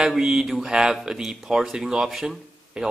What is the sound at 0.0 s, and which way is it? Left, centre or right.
Speech, centre.